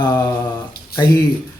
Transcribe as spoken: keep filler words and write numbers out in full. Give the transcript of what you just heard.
काही.